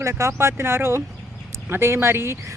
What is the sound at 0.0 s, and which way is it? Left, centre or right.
Speech, right.